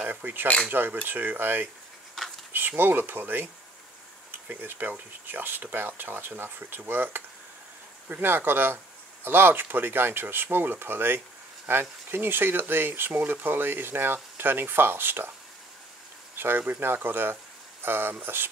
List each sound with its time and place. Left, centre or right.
0.1 s speech: right
16.3 s speech: right